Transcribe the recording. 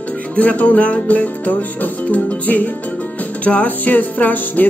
Gdy zapał nagle ktoś ostudzi, czas się strasznie.